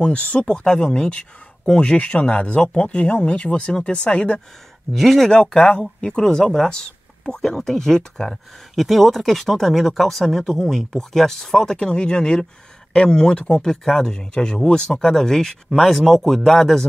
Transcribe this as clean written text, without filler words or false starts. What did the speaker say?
insuportavelmente congestionadas, ao ponto de realmente você não ter saída, desligar o carro e cruzar o braço. Porque não tem jeito, cara. E tem outra questão também do calçamento ruim, porque asfalto aqui no Rio de Janeiro é muito complicado, gente. As ruas estão cada vez mais mal cuidadas,